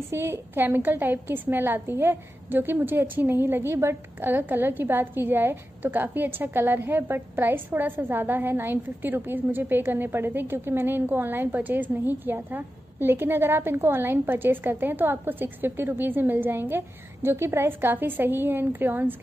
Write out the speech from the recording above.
सी chemical type की smell आती है जो कि मुझे अच्छी नहीं लगी। बट अगर कलर की बात की जाए तो काफ़ी अच्छा कलर है, बट प्राइस थोड़ा सा ज़्यादा है। 950 रुपीज़ मुझे पे करने पड़े थे क्योंकि मैंने इनको ऑनलाइन परचेज़ नहीं किया था। लेकिन अगर आप इनको ऑनलाइन परचेज़ करते हैं तो आपको 650 रुपीज़ में मिल जाएंगे, जो कि प्राइस काफ़ी सही है इन क्रेयॉन्स।